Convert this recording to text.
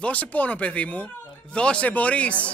Δώσε πόνο, παιδί μου. Δώσε, μπορείς.